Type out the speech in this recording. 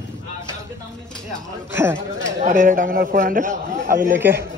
और ये डोमिनार 400 अभी लेके।